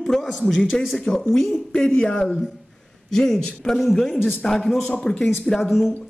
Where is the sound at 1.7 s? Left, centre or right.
Centre.